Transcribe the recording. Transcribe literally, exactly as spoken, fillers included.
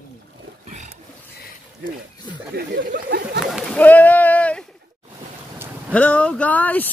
Hello guys.